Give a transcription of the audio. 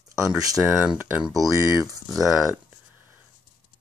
understand and believe that.